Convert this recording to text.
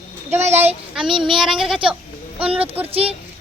জমে যায়। আমি মেয়র আঙ্কের কাছে অনুরোধ করছি।